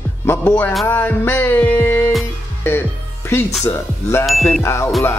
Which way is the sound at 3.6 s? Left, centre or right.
Left.